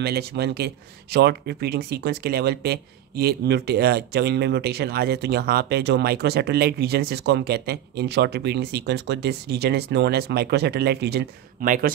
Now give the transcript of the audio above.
MLH1 के short repeating sequence के level पे ये जब इनमें म्यूटेशन आ जाए तो यहाँ पे जो माइक्रोसैटेलाइट रीजन जिसको हम कहते हैं in short repeating sequence को, this region is known as microsatellite region.